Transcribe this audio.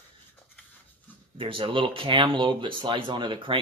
There's a little cam lobe that slides onto the crank.